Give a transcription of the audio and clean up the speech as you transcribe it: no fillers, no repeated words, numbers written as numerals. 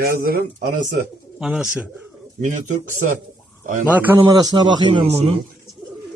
Beyazların anası. Anası. Miniatür kısa. Aynen. Marka numarasına bakayım ben bunun.